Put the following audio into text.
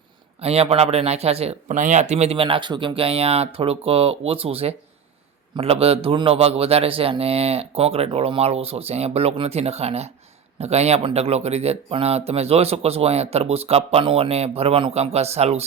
અહીંયા પણ આપણે નાખ્યા છે, પણ અહીંયા ધીમે ધીમે નાખશું, કેમ કે અહીંયા થોડુંક ઓછું છે, મતલબ ધૂળનો ભાગ વધારે છે અને કોન્ક્રીટવાળો માલ ઓછો છે. અહીંયા બ્લોક નથી નખાણા, નકર અહીંયા પણ ઢગલો કરી દે. પણ તમે જોઈ શકો છો, અહીંયા તરબૂચ કાપવાનું અને ભરવાનું કામકાજ ચાલુ છે.